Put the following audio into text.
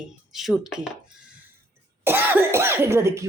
শুটকি এগুলো দিয়ে কি।